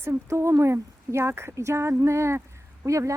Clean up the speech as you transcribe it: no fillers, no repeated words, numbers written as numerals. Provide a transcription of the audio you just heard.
Симптоми, як я не уявляю.